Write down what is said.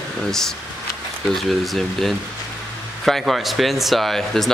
This feels really zoomed in. Crank won't spin, so there's no